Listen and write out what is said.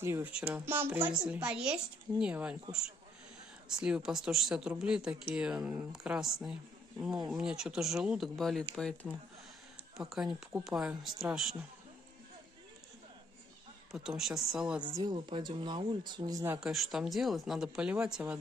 Сливы вчера Мам, привезли. Хочешь поесть? Не, Вань, кушай. Сливы по 160 рублей, такие красные. Ну, у меня что-то желудок болит, поэтому пока не покупаю. Страшно. Потом сейчас салат сделаю, пойдем на улицу. Не знаю, конечно, что там делать. Надо поливать.